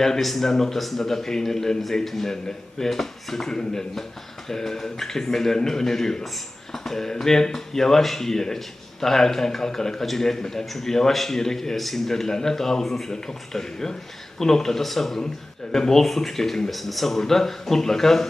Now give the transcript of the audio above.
Diğer besinler noktasında da peynirlerini, zeytinlerini ve süt ürünlerini tüketmelerini öneriyoruz. Ve yavaş yiyerek, daha erken kalkarak, acele etmeden, çünkü yavaş yiyerek sindirilenler daha uzun süre tok tutabiliyor. Bu noktada sahurun ve bol su tüketilmesini sahurda mutlaka.